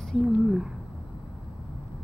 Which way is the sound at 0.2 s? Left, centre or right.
Centre.